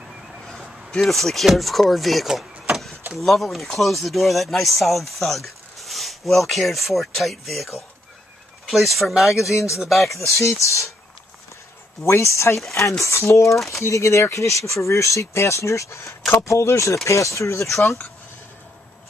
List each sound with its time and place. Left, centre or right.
1.0 s speech: centre
9.5 s speech: left
9.8 s speech: centre
10.4 s speech: left
12.0 s speech: left